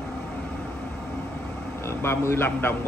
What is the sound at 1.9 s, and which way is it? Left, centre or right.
Speech, left.